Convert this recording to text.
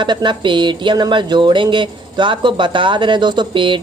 पे अपना Paytm number जोड़ेंगे तो आपको बता दे रहे हैं दोस्तों।